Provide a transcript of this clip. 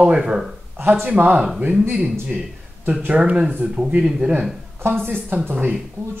However, 하지만 웬일인지 the Germans, 독일인들은 consistently.